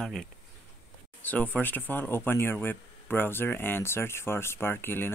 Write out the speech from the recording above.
Started. So first of all, open your web browser and search for SparkyLinux.